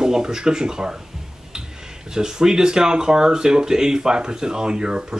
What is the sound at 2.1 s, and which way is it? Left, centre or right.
Speech, centre.